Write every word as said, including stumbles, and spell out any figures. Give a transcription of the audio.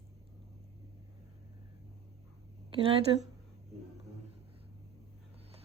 Günaydın.